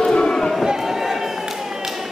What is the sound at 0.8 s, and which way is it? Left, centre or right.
Run, centre.